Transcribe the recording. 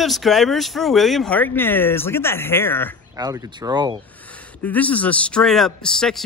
Subscribers for William Harkness. Look at that hair. Out of control. Dude, this is a straight up sexy.